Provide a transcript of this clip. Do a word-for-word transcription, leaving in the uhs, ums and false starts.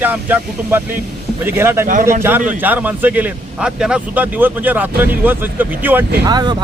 त्या आमच्या कुटुंबातली म्हणजे गेल्या टायमिंगमध्ये चार चार माणसं गेलेत. आज त्यांना सुद्धा दिवस म्हणजे रात्र आणि दिवस इतकं भीती वाटते. हा.